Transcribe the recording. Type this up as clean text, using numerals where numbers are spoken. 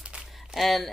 And